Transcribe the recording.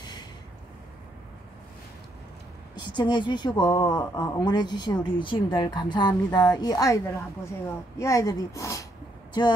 시청해 주시고 응원해 주신 우리 유치님들 감사합니다. 이 아이들 한번 보세요. 이 아이들이 저.